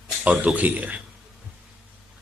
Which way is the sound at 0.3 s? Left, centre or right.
Right.